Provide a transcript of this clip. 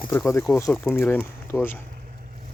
Приклади колосок, поміряємо теж.